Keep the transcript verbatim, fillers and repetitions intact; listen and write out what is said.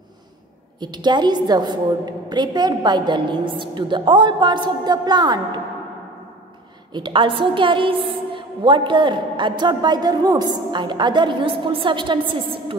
It carries the food prepared by the leaves to the all parts of the plant. It also carries water absorbed by the roots and other useful substances to.